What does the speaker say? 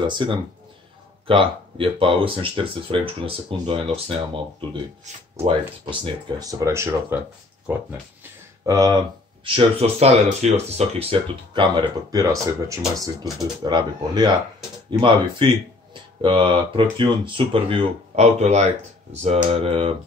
7K je pa 48 framečkov na sekundo in lahko snemamo tudi wide posnetke, se pravi široke kotne. Še vse ostale ločljivosti so, ki jih vse tudi kamere podpira, se več ali manj se tudi rabi pogleda. Ima Wi-Fi, ProTune, SuperView, Autolight za.